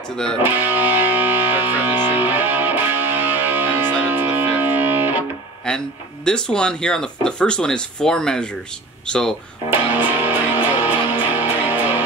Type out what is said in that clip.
To the third fret this string, and slide up to the fifth. And this one here on the first one is 4 measures. So 1, 2, 3, 4, 1, 2, 3, 4,